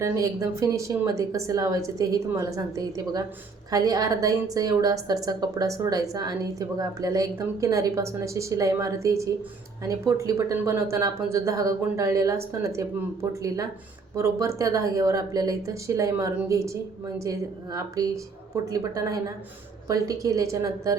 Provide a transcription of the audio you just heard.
एकदम फिनिशिंगमध्ये कसं लावायचं तेही तुम्हाला सांगते. इथे बघा, खाली अर्धा इंच एवढा अस्तरचा कपडा सोडायचा आणि इथे बघा आपल्याला एकदम किनारीपासून अशी शिलाई मारत यायची. आणि पोटली बटन बनवताना आपण जो धागा गुंडाळलेला असतो ना ते पोटलीला बरोबर त्या धाग्यावर आपल्याला इथं शिलाई मारून घ्यायची. म्हणजे आपली पोटली बटन आहे ना पलटी केल्याच्या नंतर.